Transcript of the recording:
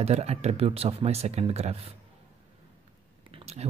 Other attributes of my second graph. I